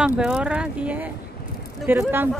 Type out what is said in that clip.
Be ora kiye. Direkam.